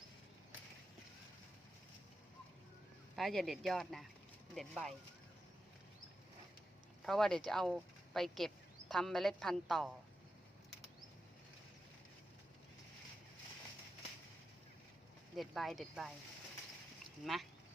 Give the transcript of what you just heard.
ป้าอย่าเด็ดยอดนะ เด็ดใบ เพราะว่าเดี๋ยวจะเอาไปเก็บทำเมล็ดพันธุ์ต่อ เด็ดใบ เด็ดใบ เห็นไหม